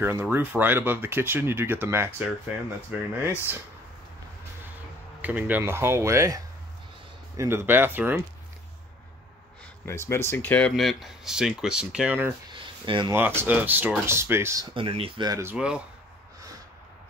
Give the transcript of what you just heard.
Here on the roof, right above the kitchen, you do get the Maxxair fan. That's very nice. Coming down the hallway into the bathroom. Nice medicine cabinet, sink with some counter, and lots of storage space underneath that as well.